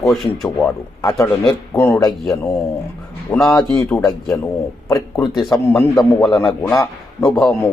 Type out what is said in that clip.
ఘోషించువాడు. అతడు నిర్గుణుడయ్యను, గుణాతీతుడయ్యను. ప్రకృతి సంబంధము వలన గుణానుభవము.